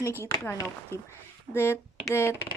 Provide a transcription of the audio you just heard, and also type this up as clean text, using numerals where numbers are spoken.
İki tane okutayım. Dıt dıt.